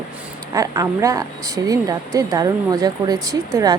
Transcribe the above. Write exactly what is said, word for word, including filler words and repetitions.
আর আমরা সেদিন রাত্রে দারুণ মজা করেছি। তো রাত।